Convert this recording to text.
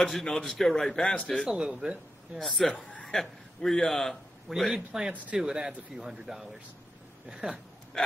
And I'll just go right past it. Just a little bit. Yeah. So we When you need plants too, it adds a few hundred dollars.